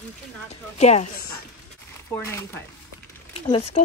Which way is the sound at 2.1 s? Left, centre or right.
Centre.